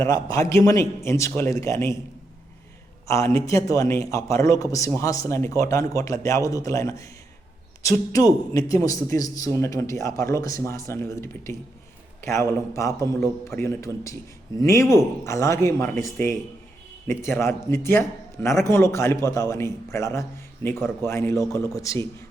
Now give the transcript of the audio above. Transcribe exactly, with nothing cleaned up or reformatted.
భాగ్యమని ఎంచుకోలేదు. కానీ ఆ నిత్యత్వాన్ని, ఆ పరలోకపు సింహాసనాన్ని, కోటాను కోట్ల దేవదూతలైన చుట్టూ నిత్యము స్తుతిస్తూ ఉన్నటువంటి ఆ పరలోక సింహాసనాన్ని వదిలిపెట్టి కేవలం పాపములో పడి ఉన్నటువంటి నీవు అలాగే మరణిస్తే నిత్య రా నిత్య నరకంలో కాలిపోతావని. ప్రియులారా, నీ కొరకు ఆయన ఈ లోకంలోకి వచ్చి.